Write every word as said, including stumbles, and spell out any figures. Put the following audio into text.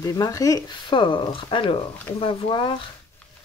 Démarrer fort. Alors, on va voir.